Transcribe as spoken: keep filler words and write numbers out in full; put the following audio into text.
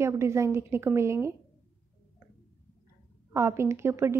आपको डिज़ाइन देखने को मिलेंगे। आप इनके ऊपर।